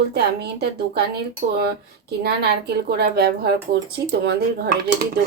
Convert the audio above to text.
বলতে আমি এটা দোকানের কেনা নারকেল কোড়া ব্যবহার করছি। তোমাদের ঘরে যদি